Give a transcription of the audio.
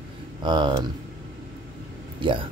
Yeah.